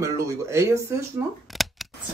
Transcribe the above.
Mellow 이거 AS 해주나?